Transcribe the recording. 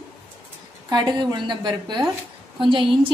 கடுகு, உளுந்தம்பருப்பு, கொஞ்சம் இஞ்சி.